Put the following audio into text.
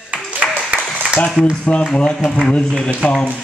Back where he's from, where I come from originally, they call him